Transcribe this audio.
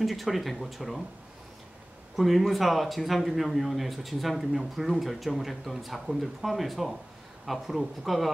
순직 처리된 것처럼 군 의문사 진상규명위원회에서 진상규명 불능 결정을 했던 사건들 포함해서 앞으로 국가가